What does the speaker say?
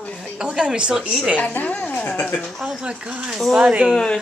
Look at him, he's still eating. I know. Oh my God, buddy.